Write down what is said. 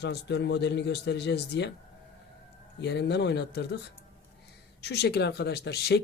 Transistörün modelini göstereceğiz diye yerinden oynattırdık. Şu şekil arkadaşlar.